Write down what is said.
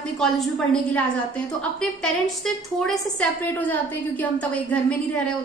अपने कॉलेज में पढ़ने के लिए आ जाते हैं, तो अपने पेरेंट्स से थोड़े से सेपरेट हो जाते हैं, क्योंकि हम तब एक घर में नहीं रह रहे।